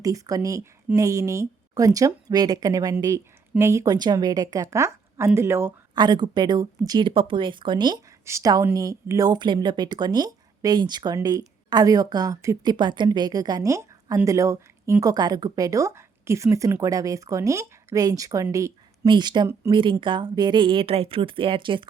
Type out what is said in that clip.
తీసుకొని నెయ్యిని కొంచెం వేడెక్కనివ్వండి. నెయ్యి కొంచెం వేడెక్కాక అందులో అరగుప్పెడు జీడిపప్పు వేసుకొని స్టవ్ని లో ఫ్లేమ్లో పెట్టుకొని వేయించుకోండి. అవి ఒక 50% వేగగానే అందులో ఇంకొక అరగుప్పెడు కిస్మిస్ని కూడా వేసుకొని వేయించుకోండి. మీ ఇష్టం, మీరు ఇంకా వేరే ఏ dry fruits add చేసుకో.